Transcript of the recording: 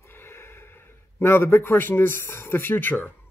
Now, the big question is the future.